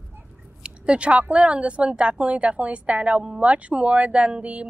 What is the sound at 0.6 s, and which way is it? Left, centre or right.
A woman's voice, right.